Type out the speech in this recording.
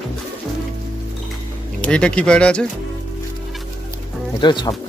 এইটা কি পায়রা আছে? এটাও ছাপ।